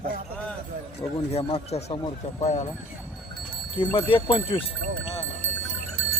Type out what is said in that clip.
बघून घ्या मागच्या समोरच्या पायाला. किंमत 1.25.